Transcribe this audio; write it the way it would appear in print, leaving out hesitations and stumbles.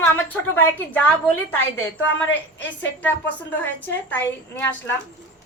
আমার ছোট ভাইকে যা বলি তাই দেয়। তো আমার এই সেটটা পছন্দ হয়েছে, তাই নিয়ে আসলাম।